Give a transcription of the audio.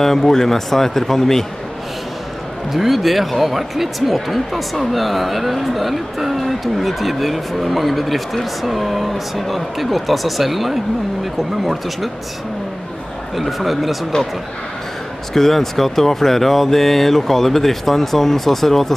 Boligmessa etter pandemi? Du, det har vært litt småtungt, altså. Det er litt tunge tider for mange bedrifter, så det har ikke gått av seg selv, nei. Men vi kom i mål til slutt. Veldig fornøyd med resultatet. Skulle du ønske at det var flere av de lokale bedriftene som så seg råd til?